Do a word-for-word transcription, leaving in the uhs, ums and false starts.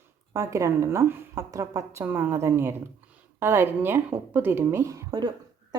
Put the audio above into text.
ബാക്കി രണ്ടെണ്ണം അത്ര പച്ച മാങ്ങ തന്നെയായിരുന്നു. അതരിഞ്ഞ് ഉപ്പ് തിരുമ്മി ഒരു.